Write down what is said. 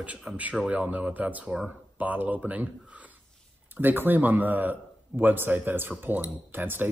Which I'm sure we all know what that's for, bottle opening. They claim on the website that it's for pulling tent stakes.